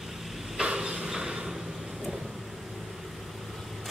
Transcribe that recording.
(no speech)